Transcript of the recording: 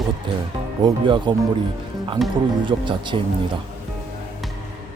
호텔 로비와 건물이 앙코르 유적 자체입니다.